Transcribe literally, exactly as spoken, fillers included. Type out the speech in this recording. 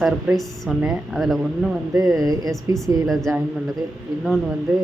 Surprise சொன்னேன். அதில் ஒன்று வந்து எஸ்பிசிஐயில் ஜாயின் பண்ணது, இன்னொன்று வந்து.